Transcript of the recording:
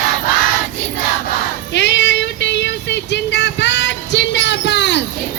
AIUTUC Zindabad, Zindabad.